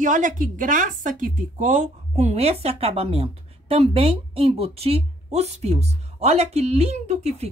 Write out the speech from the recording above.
E olha que graça que ficou com esse acabamento. Também embuti os fios. Olha que lindo que ficou.